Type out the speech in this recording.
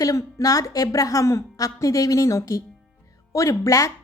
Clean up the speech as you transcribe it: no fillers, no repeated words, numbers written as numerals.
നാഥ് എബ്രഹാമും അഗ്നിദേവിനെ നോക്കി. ഒരു ബ്ലാക്ക്